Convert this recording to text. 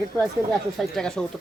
Price কিন্তু 160 টাকা, 70।